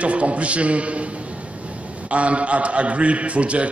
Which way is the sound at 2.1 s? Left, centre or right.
Right.